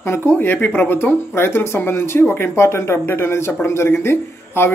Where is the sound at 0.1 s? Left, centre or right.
Left.